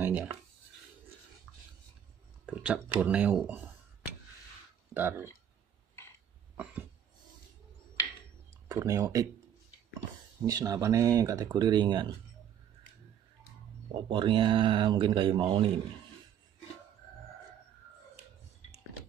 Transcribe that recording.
Ini ya, Puncak Borneo. Ntar Borneo X. Ini senapannya kategori ringan, popornya mungkin kayak mau nih.